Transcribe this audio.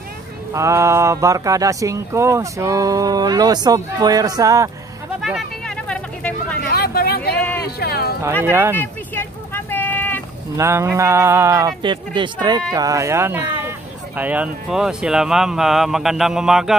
Barkada 5, so Losob Puwersa. Ababa natin yung ano para makita yung mukha natin. Barangay official. Ayan. Barangay official po kami. Ng 5th District. Ayan. Ayan po sila ma'am. Magandang umaga.